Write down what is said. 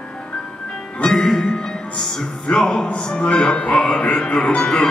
Мы звездная память друг.